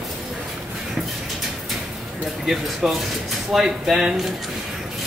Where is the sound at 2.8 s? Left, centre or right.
Centre.